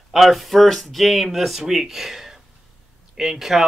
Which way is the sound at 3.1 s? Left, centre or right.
Centre.